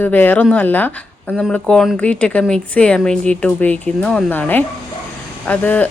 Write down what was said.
വേറൊന്നുമല്ല, നമ്മൾ കോൺക്രീറ്റൊക്കെ മിക്സ് ചെയ്യാൻ വേണ്ടിയിട്ട് ഉപയോഗിക്കുന്ന ഒന്നാണേ. അത്.